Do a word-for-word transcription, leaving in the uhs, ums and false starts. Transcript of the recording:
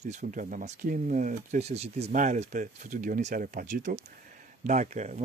Sfântul Ioan Damaschin, puteți să citiți mai ales pe Sfântul Dionisie Areopagitul, dacă, mă